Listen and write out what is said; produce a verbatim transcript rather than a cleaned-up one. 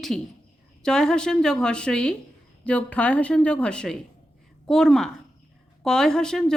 চয় হসেন যোগ হর্ষই যোগ ঠয় হসেন যোগ হর্ষই। কোরমা, কয় হসেন।